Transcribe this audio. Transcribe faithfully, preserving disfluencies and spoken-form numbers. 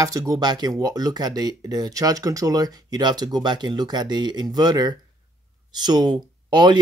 Have to go back and look at the, the charge controller. You don't have to go back and look at the inverter. So all you